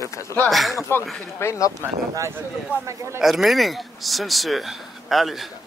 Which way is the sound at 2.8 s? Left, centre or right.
Right.